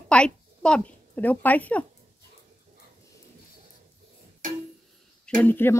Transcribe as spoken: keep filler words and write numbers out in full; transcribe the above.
Pai, Bob. Cadê o pai, filho? Gente, queria